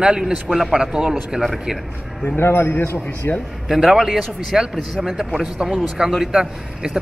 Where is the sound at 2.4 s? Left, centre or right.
Left.